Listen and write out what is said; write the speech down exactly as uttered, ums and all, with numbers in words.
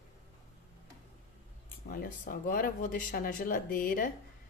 Olha só, agora eu vou deixar na geladeira.